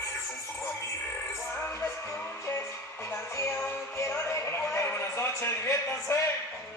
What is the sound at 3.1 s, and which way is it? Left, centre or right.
Music, left.